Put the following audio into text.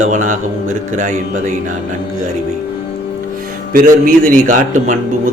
உள்ளவனாகவும் இருக்கிறாய் என்பதை நான் நன்கு அறிவேன். பிறர் மீது நீ காட்டும் அன்பு.